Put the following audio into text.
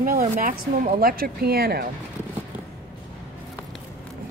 Miller Maximum Electric Piano.